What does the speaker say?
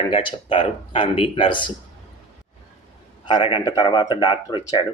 చెప్తారు అంది నర్సు. అరగంట తర్వాత డాక్టర్ వచ్చాడు.